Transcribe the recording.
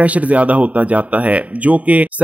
Pressure ज्यादा होता जाता है, जो कि।